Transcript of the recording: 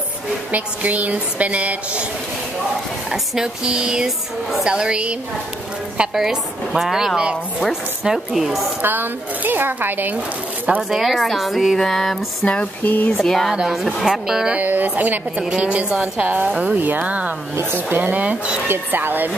Mixed greens, spinach, snow peas, celery, peppers. Wow. It's a great mix. Where's the snow peas? They are hiding. Oh, there I see them. Snow peas, yeah, the bottom. There's the pepper. Tomatoes. I'm going to put some peaches on top. Oh, yum. Spinach. Good salad.